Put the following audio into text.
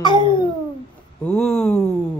Ooh.